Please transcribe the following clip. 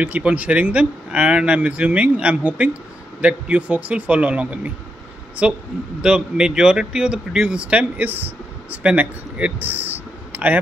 Keep on sharing them, and I'm hoping that you folks will follow along with me. So the majority of the produce this time is spinach. I have